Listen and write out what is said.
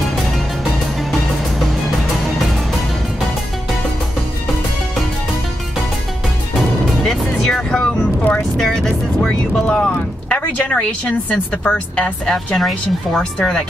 This is your home, Forester. This is where you belong. Every generation since the first SF generation Forester that